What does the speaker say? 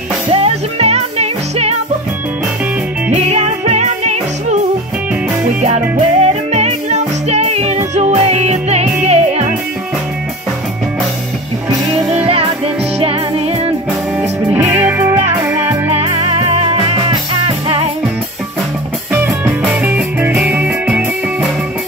There's a man named Simple. He got a friend named Smooth. We got a way to make love stay, and it's a way of thinking. You feel the light that's shining. It's been here for all our lives.